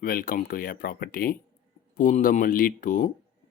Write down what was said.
Welcome to a property. Poonamallee to.